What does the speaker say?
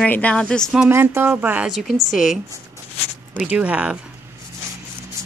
Right now at this momento, but as you can see, we do have.